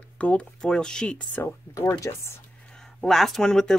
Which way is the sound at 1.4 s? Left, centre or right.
Left.